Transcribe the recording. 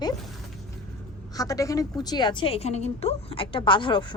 হাতাটা এখানে কুচি আছে, এখানে কিন্তু একটা বাঁধার অপশন।